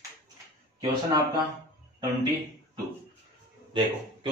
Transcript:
Question आपका 22 देखो।